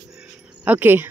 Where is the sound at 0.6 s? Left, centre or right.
Right.